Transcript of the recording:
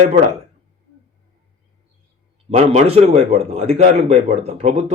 భయపడాలి. మనం మనుషులకు భయపడతాం, అధికారులకు భయపడతాం, ప్రభుత్వం.